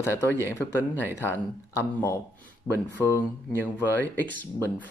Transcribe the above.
Có thể tối giản phép tính này thành âm 1 bình phương nhân với x bình.